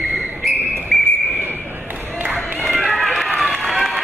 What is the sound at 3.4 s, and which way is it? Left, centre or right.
Run, centre.